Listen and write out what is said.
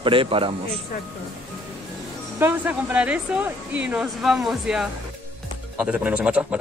Preparamos. Exacto. Vamos a comprar eso y nos vamos ya. Antes de ponernos en marcha, Marta.